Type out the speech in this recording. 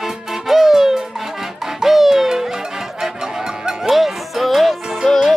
Eso, eso.